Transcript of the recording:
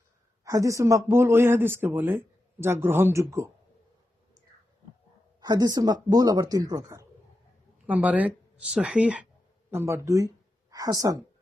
হাদিস মাকবুল ওই হাদিসকে বলে যা গ্রহণযোগ্য। হাদিস মাকবুল আবার তিন প্রকার। নাম্বার 1 সহিহ, নাম্বার 2 হাসান।